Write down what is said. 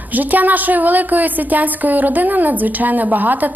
Життя нашої великої освітянської родини надзвичайно багате.